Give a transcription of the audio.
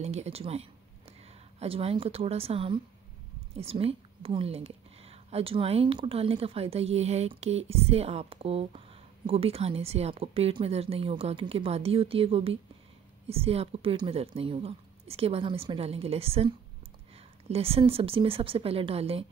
डालेंगे अजवाइन। अजवाइन को थोड़ा सा हम इसमें भून लेंगे। अजवाइन को डालने का फ़ायदा ये है कि इससे आपको गोभी खाने से आपको पेट में दर्द नहीं होगा, क्योंकि बादी होती है गोभी, इससे आपको पेट में दर्द नहीं होगा। इसके बाद हम इसमें डालेंगे लहसुन। लहसुन सब्ज़ी में सबसे पहले डालें।